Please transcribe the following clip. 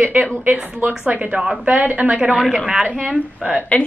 It looks like a dog bed, and like I don't want to get mad at him, but and